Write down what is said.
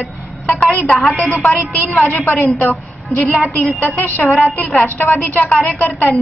सकाळी 10 ते दुपारी 3 वाजेपर्यंत जिल्ह्यातील तसेच शहरातील राष्ट्रवादीच्या कार्यकर्त्यांनी.